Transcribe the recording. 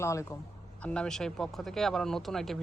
আসসালামু আলাইকুম। আন্নামি সাহেব পক্ষ থেকে আবার নতুন একটা।